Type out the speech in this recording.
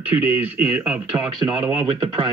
2 days of talks in Ottawa with the Prime.